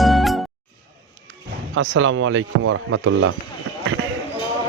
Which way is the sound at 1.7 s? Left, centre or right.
Right.